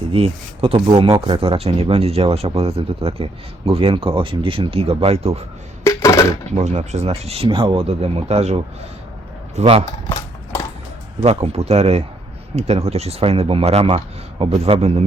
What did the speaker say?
To było mokre, to raczej nie będzie działać, a poza tym to takie gówienko 80 GB, które można przeznaczyć śmiało do demontażu. Dwa komputery. I ten chociaż jest fajny, bo ma rama. Obydwa będą.